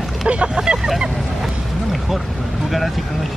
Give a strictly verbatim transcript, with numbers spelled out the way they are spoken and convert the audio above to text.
Es lo mejor, jugar así con los